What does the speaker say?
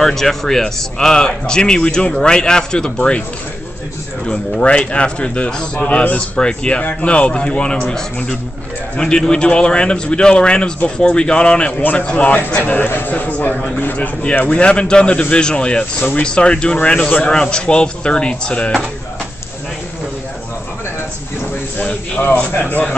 R. Jeffrey S. Jimmy, we do them right after the break. We do them right after this break. Yeah. No, he wanted. When did we do all the randoms? We did all the randoms before we got on at 1 o'clock today. Yeah, we haven't done the divisional yet, so we started doing randoms like around 12:30 today. Yeah.